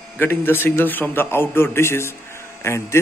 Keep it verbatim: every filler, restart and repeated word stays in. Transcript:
Getting the signals from the outdoor dishes, and this.